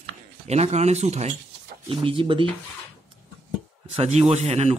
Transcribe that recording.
એના કારણે શું થાય? એ બીજી બધી સજીવો છે એને.